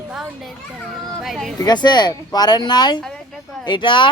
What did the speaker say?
ঠিক আছে, পারেন নাই এটা।